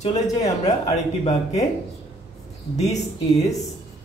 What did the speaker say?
চলে যাই আমরা আরেকটি বাক্যে। This is